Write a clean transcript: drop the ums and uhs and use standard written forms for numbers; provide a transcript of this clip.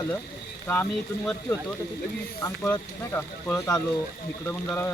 झालं तर आम्ही इथून वरती होतो, तर तिथून आम्ही पळत नाही का पळत आलो इकडं. मग जरा.